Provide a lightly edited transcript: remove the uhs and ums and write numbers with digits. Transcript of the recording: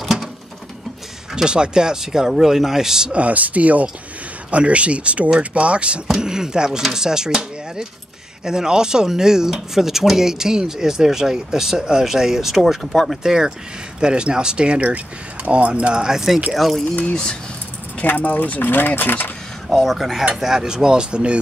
Just like that. So you got a really nice steel underseat storage box. That was an accessory that we added. And then also new for the 2018s is there's a storage compartment there that is now standard on, I think, LEs, Camos, and Ranches. All are going to have that, as well as the new